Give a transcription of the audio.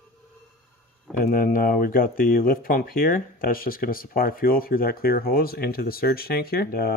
And then we've got the lift pump here. That's just going to supply fuel through that clear hose into the surge tank here. And,